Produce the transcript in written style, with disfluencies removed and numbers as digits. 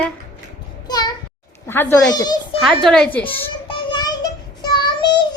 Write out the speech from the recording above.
हात जोडायचे, हात जोडायचे. स्वामी.